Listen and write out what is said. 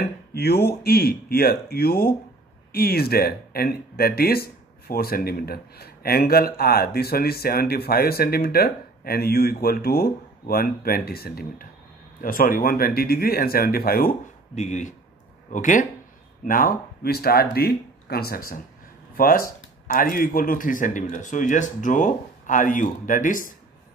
UE, here UE is there and that is 4 centimeter. Angle R, this one is 75 centimeter and U equal to 120 centimeter. Sorry, 120 degree and 75 degree. Okay, now we start the construction. First, RU equal to 3 centimeter. So you just draw RU, that is